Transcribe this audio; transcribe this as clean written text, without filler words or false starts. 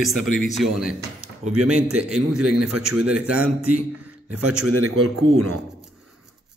Questa previsione. Ovviamente è inutile che ne faccio vedere tanti, ne faccio vedere qualcuno.